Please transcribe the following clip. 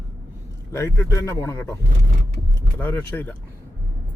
Light ഇട്ട് തന്നെ പോകണം കേട്ടോ, അല്ലാതെ രക്ഷയില്ല.